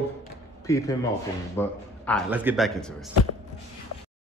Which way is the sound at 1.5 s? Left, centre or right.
Centre.